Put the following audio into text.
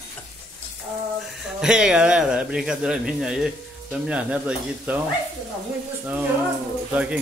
Ei, galera, é brincadeira minha aí. Então, minhas netas aqui estão aqui.